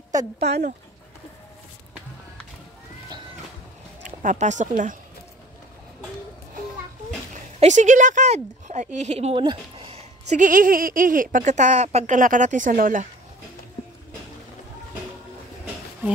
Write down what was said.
Tad paano? Papasok na. Ay, sige, lakad. Ay, ihi muna. Sige, ihi, ihi. Pagka nakarating sa lola.